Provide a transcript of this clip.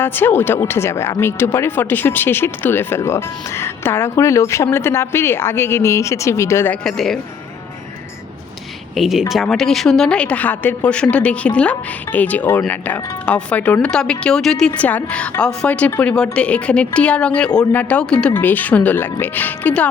আছে ওইটা উঠে যাবে। আমি একটু পরে ফটোশ্যুট শেষে তুলে ফেলবো। তাড়াহুড়ো লোভ সামলাতে না পেরে আগে আগে নিয়ে এসেছি ভিডিও দেখাতে। এই যে জামাটা কি সুন্দর না? এটা হাতের পোর্শনটা দেখিয়ে দিলাম। এই যে ওড়নাটা অফ হোয়াইট ওড়না। তবে কেউ যদি চান অফ হোয়াইটের পরিবর্তে এখানে টিয়া রঙের ওড়নাটাও কিন্তু বেশ সুন্দর লাগবে। কিন্তু।